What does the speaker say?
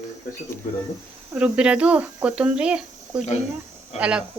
ರುಬ್ಬಿರೋದು. ರುಬ್ಬಿರೋದು ಕೊತ್ತಂಬರಿ, ಪುದೀನ ಅಲ್ಲ.